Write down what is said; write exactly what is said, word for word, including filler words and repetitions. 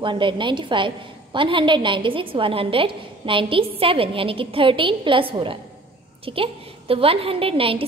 one hundred ninety five, one hundred ninety six, one hundred ninety seven, यानी कि thirteen plus हो रहा है, ठीक है। तो one hundred ninety.